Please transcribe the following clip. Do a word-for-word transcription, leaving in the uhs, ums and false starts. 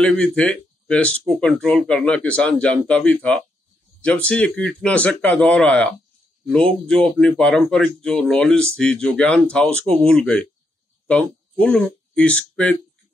भी थे, पेस्ट को कंट्रोल करना किसान जानता भी था। जब से ये कीटनाशक का दौर आया, लोग जो अपनी पारंपरिक जो नॉलेज थी, जो ज्ञान था, उसको भूल गए। तो कुल इस पे।